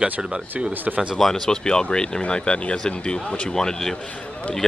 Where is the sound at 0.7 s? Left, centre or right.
Right.